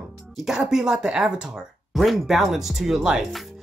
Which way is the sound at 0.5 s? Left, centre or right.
Centre.